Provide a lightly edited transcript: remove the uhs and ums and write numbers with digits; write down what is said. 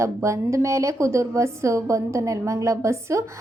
ಬಂದ ಮೇಲೆ ಕುದೂರು ಬಸ್ಸು ಬಂತು, ನೆಲಮಂಗ್ಲ ಬಸ್ಸು.